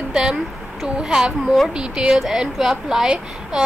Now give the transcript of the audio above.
Them to have more details and to apply.